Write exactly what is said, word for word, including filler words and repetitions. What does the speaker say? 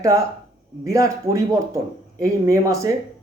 একটা বিরাট পরিবর্তন এই মে মাসে।